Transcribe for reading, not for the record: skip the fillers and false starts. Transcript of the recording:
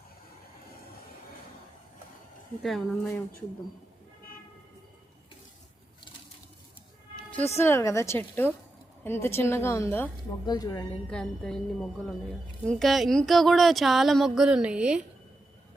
ఇంకా ఏమైనా ఉన్నాయో చూద్దాం. చూస్తున్నారు కదా చెట్టు ఎంత చిన్నగా ఉందో. మొగ్గలు చూడండి, ఇంకా ఎంత ఎన్ని మొగ్గలు ఉన్నాయో. ఇంకా ఇంకా కూడా చాలా మొగ్గలు ఉన్నాయి.